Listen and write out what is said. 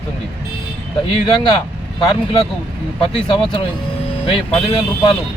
ఈ విధంగా కార్మికులకు ప్రతి సంవత్సరం 10,000 రూపాయలు.